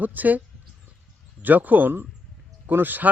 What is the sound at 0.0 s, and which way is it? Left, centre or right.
Speech, right.